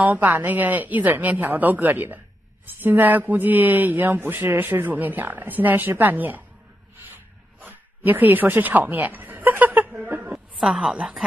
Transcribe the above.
我把那个一子面条都搁里了，现在估计已经不是水煮面条了，现在是拌面，也可以说是炒面。放好了，开。